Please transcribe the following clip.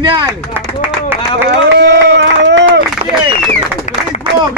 Final. ¡Bravo!